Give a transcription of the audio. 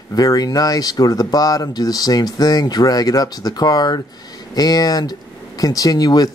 Very nice. Go to the bottom, do the same thing, drag it up to the card, and continue with